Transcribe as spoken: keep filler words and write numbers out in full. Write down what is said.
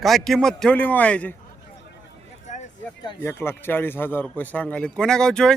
काय किंमत ठेवली मग याची? एक लाख चाळीस हजार रुपये सांगाले. कोण्या गावची होय?